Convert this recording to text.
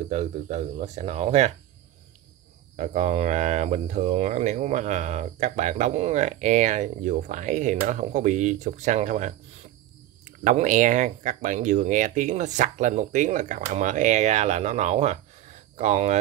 Từ từ từ từ nó sẽ nổ ha. Rồi còn bình thường nếu mà các bạn đóng e vừa phải thì nó không có bị sụp xăng các bạn. Đóng e, các bạn vừa nghe tiếng nó sặc lên một tiếng là các bạn mở e ra là nó nổ ha. Còn.